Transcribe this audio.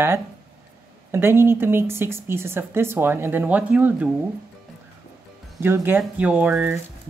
And then you need to make 6 pieces of this one. And then what you'll do, you'll get your